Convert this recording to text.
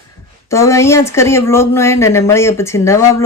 તો હવે અહીંયા જ કરીએ વ્લોગનો એન્ડ અને મળીએ પછી નવા.